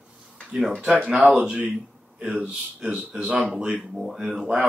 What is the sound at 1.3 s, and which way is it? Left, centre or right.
Speech, right.